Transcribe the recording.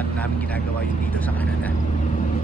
Namin ginagawa yun dito sa Canada.